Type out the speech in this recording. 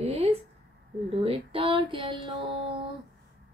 We'll do it dark yellow.